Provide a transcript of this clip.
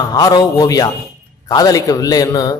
ஆரோ Oviya காதலிக்கவில்லைன்னு.